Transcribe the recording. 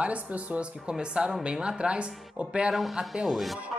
Várias pessoas que começaram bem lá atrás operam até hoje.